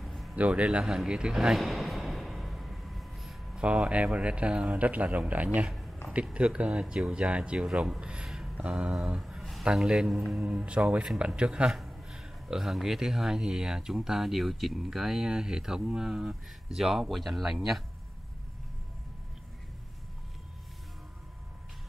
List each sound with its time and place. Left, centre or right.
0.0 s a sound: centre
0.4 s music: centre
3.5 s speech: centre
8.5 s a sound: centre
9.8 s speech: centre
10.4 s speech: centre